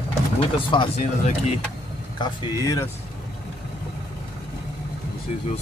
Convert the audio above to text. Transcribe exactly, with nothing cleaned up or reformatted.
Muitas fazendas aqui, cafeeiras. Vocês veem os